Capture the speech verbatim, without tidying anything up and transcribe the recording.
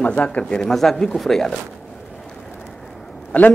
मजाक करते रहे, मजाक भी कुफ्र याद रखो। अलम।